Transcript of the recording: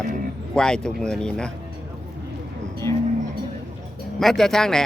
ควายทุกมือนี้นะ มาจากทางไหน